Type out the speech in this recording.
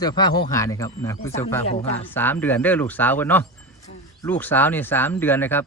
ษภา65นี่ครับนะพฤษภา65 3 เดือนเด้อลูกสาวเพิ่นเนาะ ลูกสาวนี่3 เดือนนะครับ